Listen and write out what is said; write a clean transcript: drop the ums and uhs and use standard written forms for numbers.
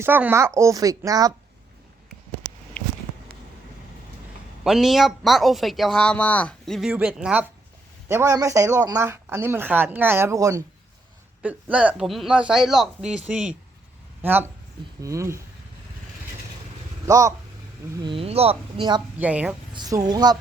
ช่องมาร์คโอฟิกนะครับ วันนี้ครับมาร์คโอฟิกจะพามารีวิวเบ็ดนะครับ แต่ว่ายังไม่ใส่รอกนะ อันนี้มันขาดง่ายนะทุกคน และผมมาใช้รอก DC นะครับ รอก รอกนี่ครับใหญ่ครับ สูงครับ